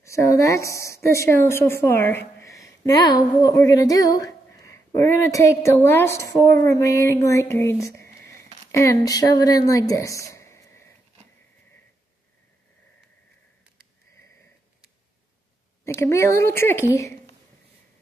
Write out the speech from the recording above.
So that's the shell so far. Now, what we're going to do, we're going to take the last four remaining light greens and shove it in like this. It can be a little tricky.